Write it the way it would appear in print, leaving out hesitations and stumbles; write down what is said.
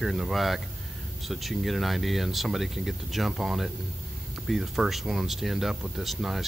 Here in the back so that you can get an idea and somebody can get the jump on it and be the first ones to end up with this nice